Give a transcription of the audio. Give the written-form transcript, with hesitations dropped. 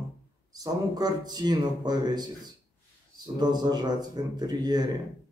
Саму картину повесить, сюда зажать в интерьере.